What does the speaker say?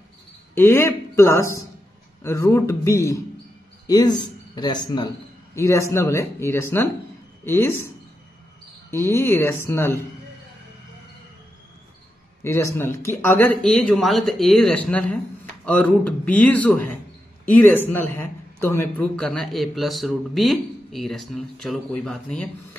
A plus root b is rational, irrational बोले, irrational is irrational, irrational कि अगर ए जो मान लेते ए रेशनल है और रूट बी जो है इरेशनल है, तो हमें प्रूव करना है a plus root b irrational। चलो कोई बात नहीं है।